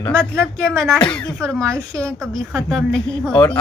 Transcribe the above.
मतलब कि मनाहिल की फरमाइशें कभी ख़त्म नहीं होती। और।